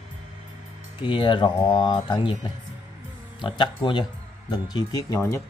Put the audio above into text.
Cái rọ tản nhiệt này nó chắc luôn nha, từng chi tiết nhỏ nhất.